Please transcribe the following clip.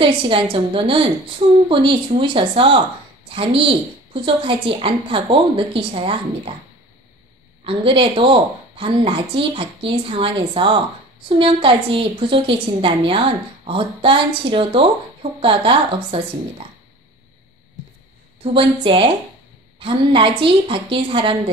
8시간 정도는 충분히 주무셔서 잠이 부족하지 않다고 느끼셔야 합니다. 안 그래도 밤낮이 바뀐 상황에서 수면까지 부족해진다면 어떠한 치료도 효과가 없어집니다. 두 번째, 밤낮이 바뀐 사람들.